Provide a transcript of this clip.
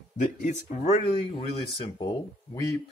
It's really, really simple. We